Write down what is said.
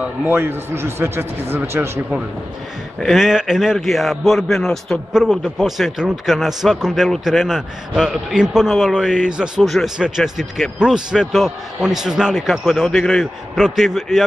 Moji zaslužuju sve čestitke za večerašnju pobedu. Energija, borbenost od prvog do poslednjeg trenutka na svakom delu terena imponovalo je i zaslužuje sve čestitke. Plus sve to, oni su znali kako da odigraju protiv, ja